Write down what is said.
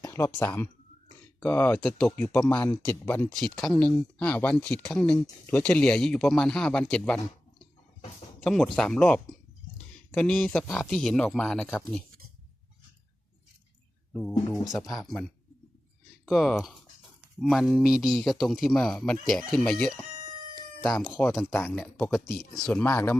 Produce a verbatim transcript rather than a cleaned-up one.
รอบสาม ก็จะตกอยู่ประมาณเจ็ดวันฉีดครั้งหนึ่งห้าวันฉีดครั้งหนึ่งถัวเฉลี่ยอยู่ประมาณห้าวันเจ็ดวัน ทั้งหมดสามรอบ ก็นี่สภาพที่เห็นออกมานะครับนี่ ดูดูสภาพมัน ก็ มันมีดีก็ตรงที่ว่ามันแตกขึ้นมาเยอะ ตามข้อต่างๆ เนี่ย ปกติส่วนมากแล้ว